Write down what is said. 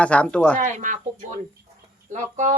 สามตัว ใช่มาครบบน แล้วก็